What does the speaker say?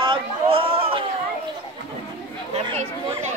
Habis semua.